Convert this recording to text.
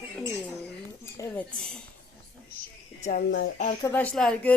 Evet. Canlar. Arkadaşlar.